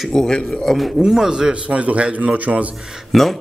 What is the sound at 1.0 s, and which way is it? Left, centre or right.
A man's voice, centre.